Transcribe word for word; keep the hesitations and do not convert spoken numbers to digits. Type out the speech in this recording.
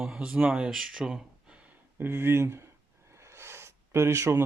Знає, що він перейшов на.